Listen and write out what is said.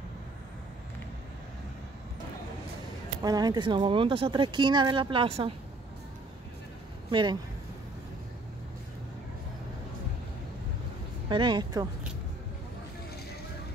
Bueno, gente, si nos movemos a otra esquina de la plaza, miren. Miren esto.